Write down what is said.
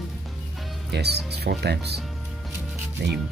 Yes, it's 4 times. Then you